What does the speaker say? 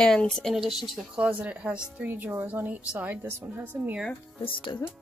And in addition to the closet, it has 3 drawers on each side. This one has a mirror. This doesn't.